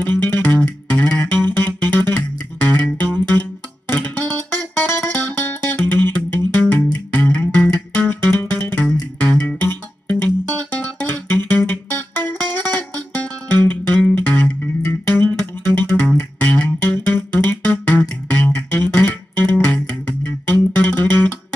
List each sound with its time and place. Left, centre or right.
0.0 s music: left
16.3 s music: centre